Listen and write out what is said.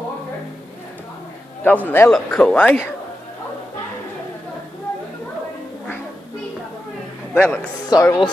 Doesn't that look cool, eh? That looks so awesome.